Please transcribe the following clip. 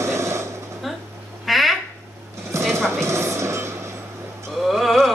Huh? Huh? It's my face. Oh.